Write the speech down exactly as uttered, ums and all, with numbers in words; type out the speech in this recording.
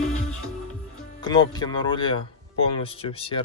Кнопки на руле полностью все.